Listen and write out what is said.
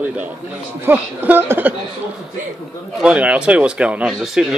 Well, anyway, I'll tell you what's going on. We're sitting